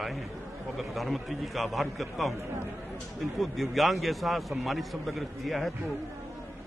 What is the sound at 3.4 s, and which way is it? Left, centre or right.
A man's voice, centre.